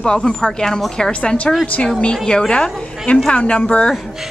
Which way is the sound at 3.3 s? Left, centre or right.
Left.